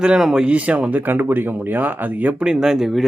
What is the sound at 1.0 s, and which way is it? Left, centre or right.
Speech, right.